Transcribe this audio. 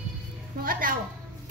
Con ít đâu.